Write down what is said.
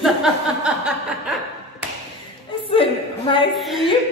Listen, my sleep.